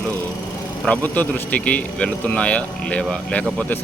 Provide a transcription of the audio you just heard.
ప్రభుత్వ దృష్టికి వెళుతున్నాయా లేవా, లేకపోతే?